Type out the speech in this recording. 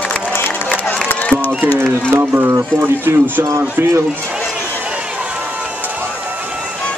Ball carrier number 42, Sean Fields.